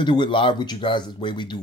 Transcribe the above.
Do it live with you guys the way we do.